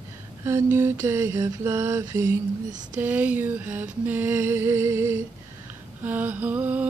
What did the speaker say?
A new day of loving, this day you have made. A